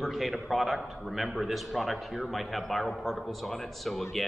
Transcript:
Lubricate a product. Remember, this product here might have viral particles on it, so again,